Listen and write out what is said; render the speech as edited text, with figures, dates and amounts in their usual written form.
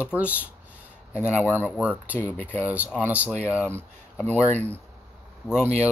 Slippers, and then I wear them at work too, because honestly, I've been wearing Romeo.